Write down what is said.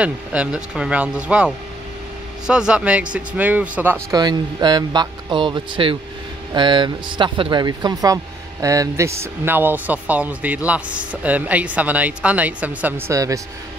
That's coming round as well. So as that makes its move, so that's going back over to Stafford, where we've come from. This now also forms the last 878 and 877 service.